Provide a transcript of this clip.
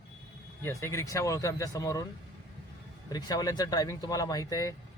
Yes, एक रिक्षा वळतोय आमच्या समोरून. रिक्षावाल्यांचं ड्रायव्हिंग तुम्हाला माहीत आहे.